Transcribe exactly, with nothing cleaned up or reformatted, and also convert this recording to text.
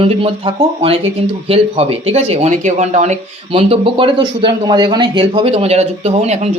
কমিউনিটির মধ্যে থাকো, অনেকে কিন্তু হেল্প হবে, ঠিক আছে? অনেকে ওখানটা অনেক মন্তব্য করে, তো সুতরাং তোমাদের ওখানে হেল্প হবে। তোমরা যারা যুক্ত হওনি এখন।